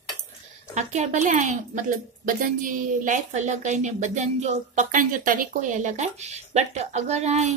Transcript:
अकियार भले आहे, मतिलब बदन जी लाइफ अलॻि आहे ने बदन जो पकाइण जो तरीक़ो ई अलॻि आहे, बट अगरि।